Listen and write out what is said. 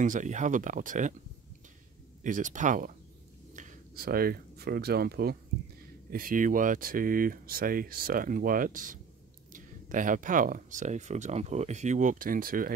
Things that you have about it is its power. So, for example, if you were to say certain words, they have power. So, for example, if you walked into a